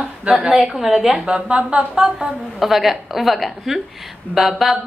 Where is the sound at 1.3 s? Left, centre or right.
Right.